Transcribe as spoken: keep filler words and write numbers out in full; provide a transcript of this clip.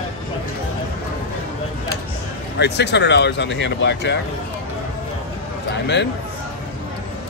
All right, six hundred dollars on the hand of blackjack. Diamond.